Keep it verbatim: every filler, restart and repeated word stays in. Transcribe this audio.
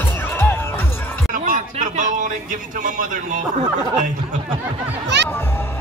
In a box, put a bow on it, and give them to my mother-in-law for her birthday.